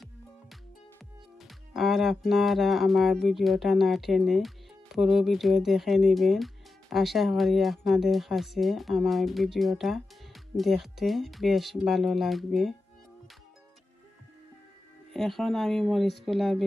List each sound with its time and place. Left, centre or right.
1.7 s speech: centre
15.1 s speech: centre